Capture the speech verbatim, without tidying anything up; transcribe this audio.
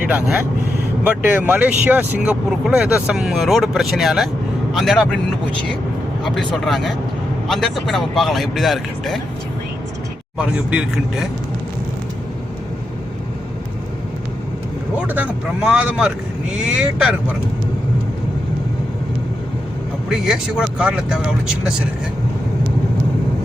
பண்ணிட்டாங்க. பட்டு மலேசியா சிங்கப்பூருக்குள்ளே ஏதோ சம் ரோடு பிரச்சனையால் அந்த இடம் அப்படி நின்று போச்சு அப்படின்னு சொல்கிறாங்க. அந்த இடத்த போய் நம்ம பார்க்கலாம் எப்படி தான் இருக்குன்ட்டு. பாருங்கள் எப்படி இருக்குன்ட்டு. ரோடு தாங்க பிரமாதமாக இருக்குது, நீட்டாக இருக்குது பாருங்க. அப்படியே ஏசி கூட காரில் தேவை, அவ்வளோ சில்னஸ் இருக்குது.